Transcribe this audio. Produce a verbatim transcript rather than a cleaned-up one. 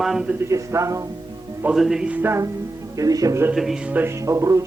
Romantycy się staną pozytywistami, kiedy się w rzeczywistość obróci.